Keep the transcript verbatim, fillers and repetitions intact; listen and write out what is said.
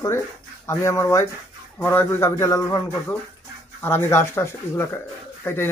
করে আমি আমার ওয়াইফ আমার ওয়াইফ ওই গাভীটা লালন পালন করতো, আর আমি ঘাস টাস এগুলো কাইটাই।